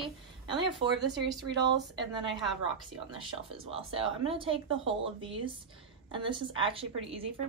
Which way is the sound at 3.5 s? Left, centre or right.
Right.